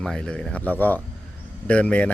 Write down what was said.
หม่เลยนะครับ เราก็ เดินเมน